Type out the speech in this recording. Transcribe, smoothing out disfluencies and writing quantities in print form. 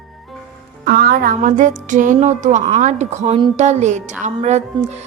আর আমাদের ট্রেনও তো 8 ঘন্টা লেট। আমরা।